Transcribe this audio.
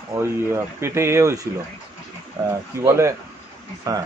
ওই পেটে এ হয়েছিল, কি বলে, হ্যাঁ।